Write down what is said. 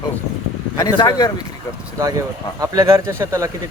हो, आणि जागेवर विक्री करतो सर. जागेवर. आपल्या घरच्या शेताला किती?